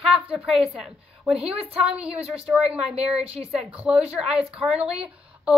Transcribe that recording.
Have to praise him. When he was telling me he was restoring my marriage, he said, close your eyes carnally,